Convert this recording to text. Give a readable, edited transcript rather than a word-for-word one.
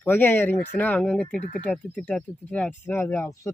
புகையும் இறங்கிடுச்சுன்னா அங்கங்கே திட்டு திட்டா திட்டு திட்டா திட்டு திட்டா அடிச்சுன்னா அது.